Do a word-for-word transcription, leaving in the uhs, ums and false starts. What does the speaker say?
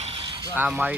આ મારી.